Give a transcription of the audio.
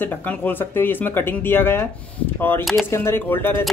ढक्कन खोल सकते हो, इसमें कटिंग दिया गया है। और ये इसके अंदर एक होल्डर है।